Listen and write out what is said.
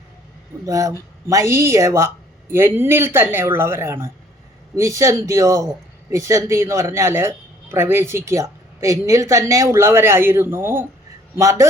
മയി ഏവ, എന്നിൽ തന്നെയുള്ളവരാണ്. വിശന്തിയോ, വിശന്തി എന്ന് പറഞ്ഞാൽ പ്രവേശിക്കുക. എന്നിൽ തന്നെ ഉള്ളവരായിരുന്നു. മത്.